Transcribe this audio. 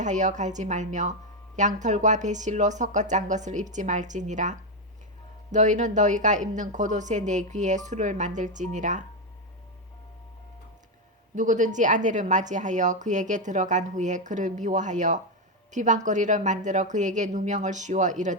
하여 갈지 말며 양털과 베실로 섞어 짠 것을 입지 말지니라. 너희는 너희가 입는 겉옷의 네 귀에 술을 만들지니라. 누구든지 아내를 맞이하여 그에게 들어간 후에 그를 미워하여 비방거리를 만들어 그에게 누명을 씌워 이르되.